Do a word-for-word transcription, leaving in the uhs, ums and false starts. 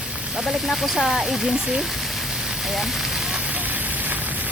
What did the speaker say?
Babalik na ako sa agency. Ayan.